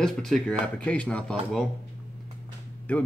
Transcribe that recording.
This particular application, I thought, well, it would